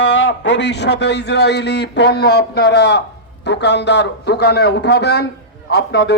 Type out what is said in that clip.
ভবিষ্যতে ইসরায়েলি পণ্য আপনারা দোকানদার দোকানে উঠাবেন, আপনাদের।